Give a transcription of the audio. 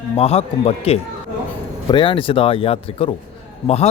ಮಹಾಕುಂಭಕ್ಕೆ ಪ್ರಯಾಣಿಸಿದ ಯಾತ್ರಿಕರು.